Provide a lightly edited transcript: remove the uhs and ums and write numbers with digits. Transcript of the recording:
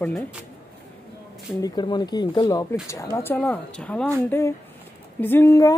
And ఇక్కడ మనకి ఇంకా లోపలికి చాలా చాలా చాలా అంటే నిజంగా.